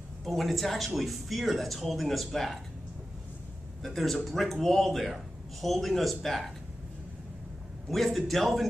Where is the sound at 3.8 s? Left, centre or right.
Centre.